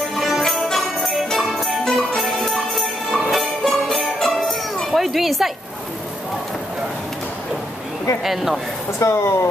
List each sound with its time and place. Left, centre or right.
0.1 s music: centre
4.9 s speech: centre
8.2 s speech: centre
9.0 s speech: left